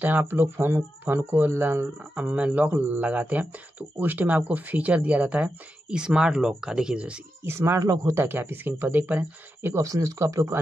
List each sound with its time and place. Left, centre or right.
0.0 s speech: right
2.1 s speech: centre
7.4 s speech: right
8.1 s speech: right
9.8 s speech: right